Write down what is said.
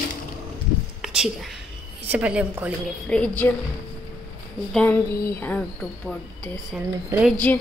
ठीक है, इससे पहले हम खोलेंगे fridge. Then we have to put this in the fridge.